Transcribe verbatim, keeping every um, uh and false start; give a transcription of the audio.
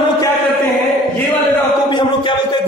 लोग क्या करते हैं, ये वाले रह को भी हम लोग क्या बोलते हैं?